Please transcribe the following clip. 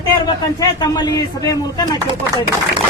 ಇರ್ಬೇಕಂತ ಹೇಳಿ ತಮ್ಮಲ್ಲಿ ಈ ಸಭೆಯ ಮೂಲಕ ನಾ ಕೇಳ್ಕೊತಾ ಇದ್ದೀನಿ.